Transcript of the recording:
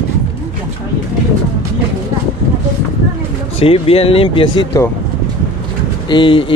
Sí, bien limpiecito. Y